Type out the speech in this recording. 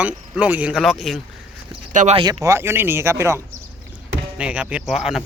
ลงเองก็ล็อกเอง แต่ว่าเห็ดเผาะอยู่ในนี่ครับพี่น้อง นี่ครับ เห็ดเผาะเอาน้ำ